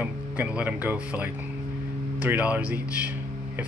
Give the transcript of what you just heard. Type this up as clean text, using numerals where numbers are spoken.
I'm gonna let them go for like $3 each, if